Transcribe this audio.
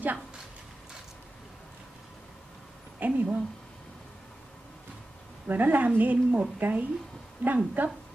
Trọng. Em hiểu không? Và nó làm nên một cái đẳng cấp.